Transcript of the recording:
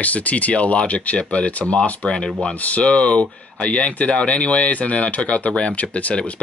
It's a TTL logic chip, but it's a MOS branded one. So I yanked it out anyways, and then I took out the RAM chip that said it was